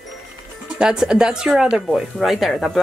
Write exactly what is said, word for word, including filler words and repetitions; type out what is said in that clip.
That's, that's your other boy right there, the black.